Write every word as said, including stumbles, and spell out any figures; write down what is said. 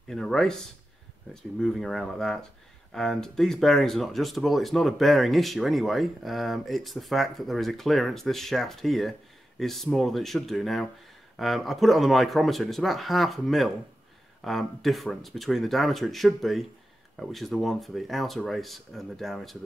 Inner race, and it's been moving around like that. And these bearings are not adjustable. It's not a bearing issue anyway. Um, it's the fact that there is a clearance. This shaft here is smaller than it should do. Now, um, I put it on the micrometer and it's about half a mil um, difference between the diameter it should be, uh, which is the one for the outer race, and the diameter.